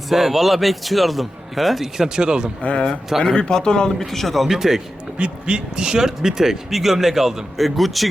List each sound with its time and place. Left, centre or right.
0.1 s a man's voice: centre
2.6 s speech: left
3.3 s speech: centre
3.9 s a man's voice: centre
4.4 s speech: centre
5.1 s speech: right; by 8.0 s centre